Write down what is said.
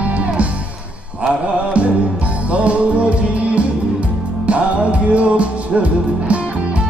바람에 떨어지는 낙엽처럼.